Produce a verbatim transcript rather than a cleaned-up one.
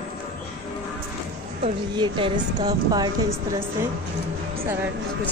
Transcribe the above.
और ये टेरेस का पार्ट है, इस तरह से सारा कुछ।